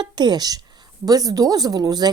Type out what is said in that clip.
Теж без дозволу.